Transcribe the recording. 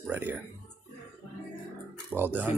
Right here. Well done.